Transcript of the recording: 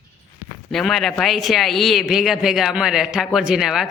ને અમારા ભાઈ છે આ, એ ભેગા ભેગા અમારે ઠાકોરજીના વાઘ.